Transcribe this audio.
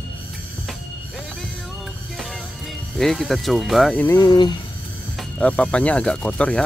Oke, kita coba. Ini papannya agak kotor ya,